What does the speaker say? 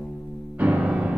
(no speech)